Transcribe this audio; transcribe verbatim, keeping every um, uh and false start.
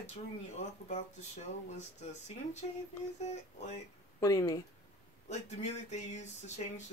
Threw me off about the show was the scene change music. Like, What do you mean? Like the music they used to change.